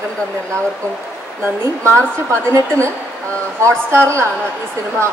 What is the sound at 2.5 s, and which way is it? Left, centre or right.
A woman's voice, right.